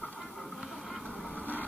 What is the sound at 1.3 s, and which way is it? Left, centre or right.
Vehicle, left.